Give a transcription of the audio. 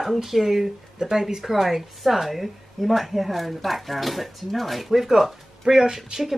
On cue, the baby's crying, so you might hear her in the background, but tonight we've got brioche chicken.